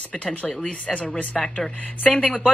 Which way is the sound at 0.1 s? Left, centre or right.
Left.